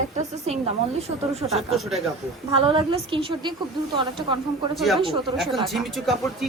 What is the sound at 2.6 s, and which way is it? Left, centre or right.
Speech, centre.